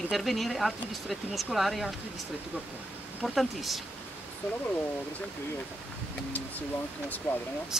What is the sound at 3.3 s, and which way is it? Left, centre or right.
Speech, centre.